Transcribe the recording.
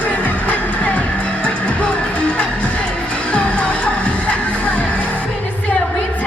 Screaming, break the rules, break the chains. No more holding back the flame. Queen is here, we.